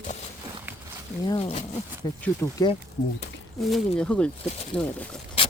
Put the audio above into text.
이야. 배추 2개, 무 2개. 여기 이제 흙을 넣어야 될 것 같아.